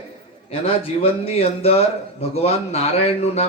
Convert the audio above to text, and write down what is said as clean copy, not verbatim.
એના જીવનની અંદર ભગવાન નારાયણનું નામ.